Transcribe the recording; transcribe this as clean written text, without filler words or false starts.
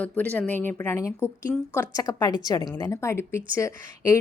ജോധ്പൂർ ചെന്ന് കഴിഞ്ഞപ്പോഴാണ് ഞാൻ കുക്കിംഗ് കുറച്ചൊക്കെ പഠിച്ചു തുടങ്ങിയത്. എന്നെ പഠിപ്പിച്ച്.